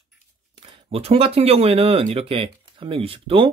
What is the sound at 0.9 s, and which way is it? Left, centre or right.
Speech, right.